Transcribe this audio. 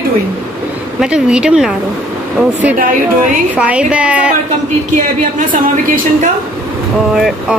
Doing? मैं तो video बना रहा हूँ। और फिर What are you doing? 5 है। वर्क कंप्लीट किया है अभी अपना समर वेकेशन का। और।